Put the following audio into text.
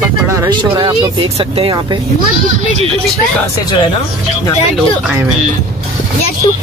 बड़ा रश हो रहा है, आप लोग देख सकते हैं यहाँ पे अच्छे खासे जो है ना यहाँ पे लोग आए हुए हैं।